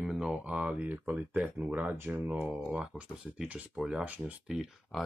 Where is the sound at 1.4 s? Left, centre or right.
Centre.